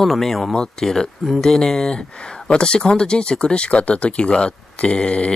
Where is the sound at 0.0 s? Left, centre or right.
Centre.